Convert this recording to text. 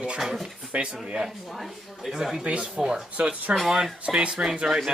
Basically, yeah. It would be base 4. So it's turn 1, Space Marines are right now.